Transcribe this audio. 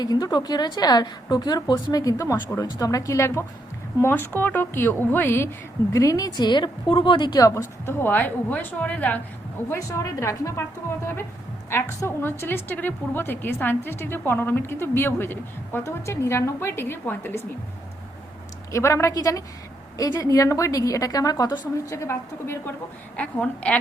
কিন্তু টোকিও রয়েছে আর টোকিওর পশ্চিমে কিন্তু মস্কো রয়েছে। তো আমরা কি লিখবো? মস্কো ও টোকিও উভয়ই গ্রিনিচের পূর্ব দিকে অবস্থিত হওয়ায় উভয় শহরের দ্রাঘিমা পার্থক্য কত হবে? 139 ডিগ্রি পূর্ব থেকে 37 ডিগ্রি 15 মিনিট কিন্তু বিয়োগ হয়ে যাবে। কত হচ্ছে? 99 degree 45 minute. এবার আমরা কি জানি, এই যে 99 ডিগ্রি, এটাকে আমরা কত সময় পার্থক্য বের করব? এখন।